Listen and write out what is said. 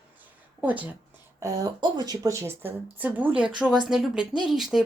Отже, овочі почистили, цибулю, якщо вас не люблять, не ріжте.